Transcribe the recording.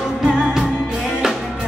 Ровно.